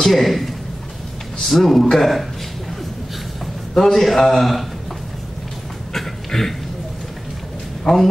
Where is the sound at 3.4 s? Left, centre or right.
Centre.